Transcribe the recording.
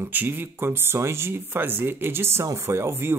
Não tive condições de fazer edição, foi ao vivo.